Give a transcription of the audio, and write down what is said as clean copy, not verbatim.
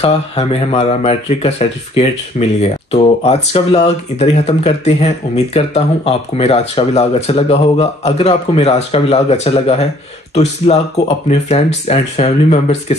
हमें हमारा मैट्रिक का सर्टिफिकेट मिल गया। तो आज का व्लॉग इधर ही ख़त्म करते हैं। उम्मीद करता हूँ आपको मेरा आज का व्लॉग अच्छा लगा होगा। अगर आपको मेरा आज का व्लॉग अच्छा लगा है तो इस व्लॉग को अपने friends and family members के।